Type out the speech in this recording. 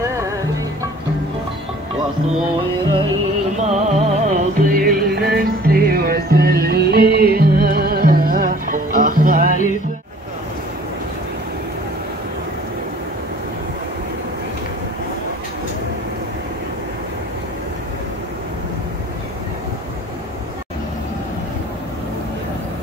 وأصور الماضي لنفسي وأسليها أخالف.